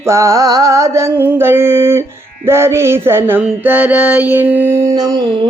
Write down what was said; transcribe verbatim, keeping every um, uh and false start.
பாதங்கள் தரிசனம் தர இன்னும்.